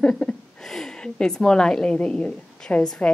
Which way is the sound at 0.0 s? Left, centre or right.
Centre.